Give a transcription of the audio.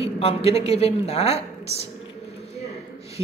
I'm going to give him that.